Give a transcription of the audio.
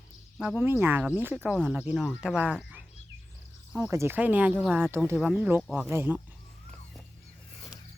ว่าบ่มีหญ้าก็มีคือเก่านั่นล่ะพี่น้อง แต่ว่า เฮาก็สิไคแหน่อยู่ว่าตรงที่ว่ามันรกออกได้เนาะ